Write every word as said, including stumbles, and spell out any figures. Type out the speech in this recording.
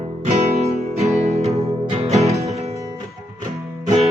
(no speech)